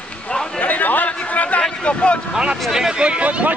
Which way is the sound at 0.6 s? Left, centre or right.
Left.